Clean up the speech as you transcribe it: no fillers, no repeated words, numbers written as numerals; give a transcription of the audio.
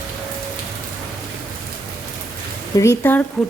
রিতার।